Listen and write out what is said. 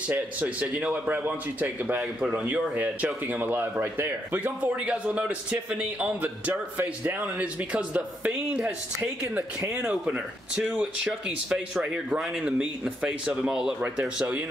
Head. So he said, you know what, Brad, why don't you take a bag and put it on your head, choking him alive right there. If we come forward, you guys will notice Tiffany on the dirt face down, and it's because the Fiend has taken the can opener to Chucky's face right here, grinding the meat in the face of him all up right there. So, you